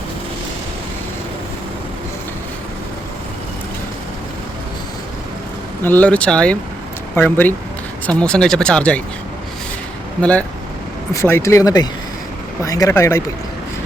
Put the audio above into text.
നല്ലൊരു ചായയും പഴംപൊരിയും സമൂസയും കഴിച്ചപ്പോൾ ചാർജായി. ഇന്നലെ ഫ്ലൈറ്റിലിരുന്നിട്ടേ ഭയങ്കര ടയർഡായി പോയി.